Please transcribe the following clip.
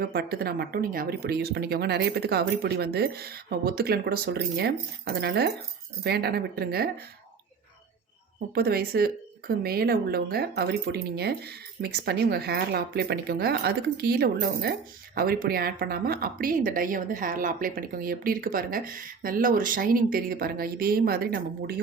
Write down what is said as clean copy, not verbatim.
பட்டுதுன்னா மட்டும் நீங்கள் அவரி பொடி யூஸ் பண்ணிக்கோங்க. நிறைய பேத்துக்கு அவரி பொடி வந்து ஒத்துக்கலன்னு கூட சொல்கிறீங்க. அதனால் வேண்டாம்னா விட்டுருங்க. 30 வயசுக்கு மேலே உள்ளவங்க அவரி பொடி நீங்கள் மிக்ஸ் பண்ணி உங்கள் ஹேரில் அப்ளை பண்ணிக்கோங்க. அதுக்கும் கீழே உள்ளவங்க அவரி பொடி ஆட் பண்ணாமல் அப்படியே இந்த டையை வந்து ஹேரில் அப்ளை பண்ணிக்கோங்க. எப்படி இருக்குது பாருங்கள், நல்ல ஒரு ஷைனிங் தெரியுது பாருங்கள். இதே மாதிரி நம்ம முடியும்.